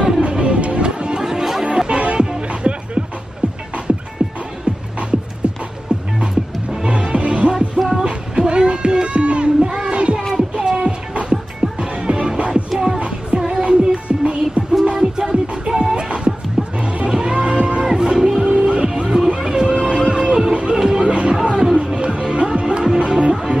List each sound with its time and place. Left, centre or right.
0.0 s music: right
1.2 s music: centre
1.7 s music: right
4.2 s music: right
6.1 s music: right
8.0 s a sound: right
10.5 s music: centre
12.7 s music: centre
18.5 s emergency vehicle: right
20.5 s music: right
21.4 s music: centre
21.8 s music: right